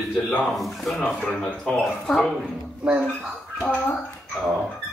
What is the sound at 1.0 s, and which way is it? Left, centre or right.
Speech, centre.